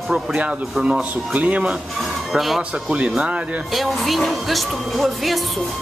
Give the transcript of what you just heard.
Apropriado para o nosso clima, para a nossa culinária. É um vinho o avesso.